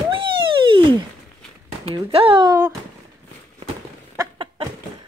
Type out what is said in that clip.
Whee! Here we go.